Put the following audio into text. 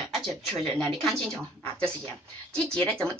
而且確認呢，你看清楚啊，就是這樣。這節呢怎麼？